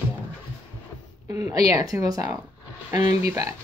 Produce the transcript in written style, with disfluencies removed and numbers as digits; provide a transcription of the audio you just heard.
Yeah, take those out. I'm gonna be back.